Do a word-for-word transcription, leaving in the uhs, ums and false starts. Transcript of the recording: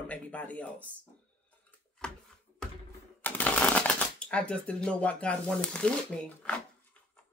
Everybody else. I just didn't know what God wanted to do with me.